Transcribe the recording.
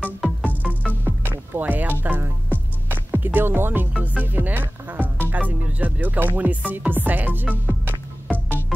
O poeta que deu nome, inclusive, né, a Casimiro de Abreu, que é o município sede.